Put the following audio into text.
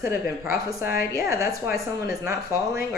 Could have been prophesied. Yeah, that's why someone is not falling.